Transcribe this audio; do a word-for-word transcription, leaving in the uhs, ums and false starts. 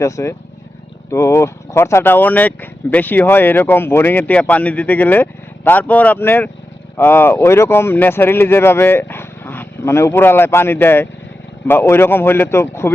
আছে। তো খরচাটা অনেক বেশি হয় এরকম বোরিংয়ের থেকে পানি দিতে গেলে। তারপর আপনার ওই রকম ন্যাচারালি যেভাবে মানে উপরওয়ালায় পানি দেয় বা ওই রকম হইলে তো খুবই।